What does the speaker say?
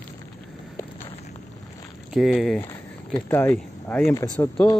Que está ahí. Ahí empezó todo.